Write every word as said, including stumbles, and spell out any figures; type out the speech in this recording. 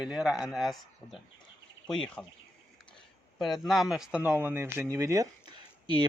Нівеліра Н С один. Поїхали. Перед нами встановлений вже нівелір. І